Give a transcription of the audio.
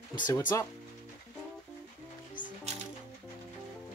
and see what's up.